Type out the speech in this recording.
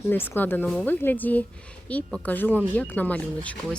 Не в складеному вигляді, і покажу вам, як на малюночку. Ось.